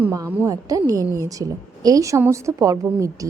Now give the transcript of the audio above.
মামও একটা নিয়ে নিয়েছিল। এই সমস্ত পর্ব মিটিয়ে।